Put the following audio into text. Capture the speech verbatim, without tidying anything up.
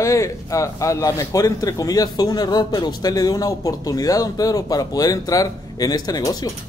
A, a la mejor, entre comillas, fue un error, pero usted le dio una oportunidad, don Pedro, para poder entrar en este negocio.